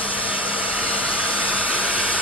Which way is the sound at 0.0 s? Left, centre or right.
Right.